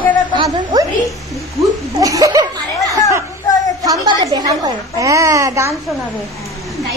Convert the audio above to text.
আদর ওই হাম্বা দেবে, হাম্বা। হ্যাঁ, গান শোনাবে।